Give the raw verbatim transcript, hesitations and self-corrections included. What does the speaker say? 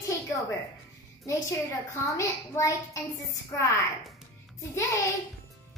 Takeover. Make sure to comment, like, and subscribe. Today,